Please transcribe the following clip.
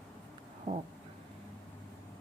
6